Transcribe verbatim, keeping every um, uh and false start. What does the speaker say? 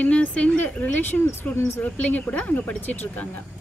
என்ன சேர்ந்த relation students பிள்ளைங்க கூட அங்கே படிச்சிட்டு இருக்காங்க.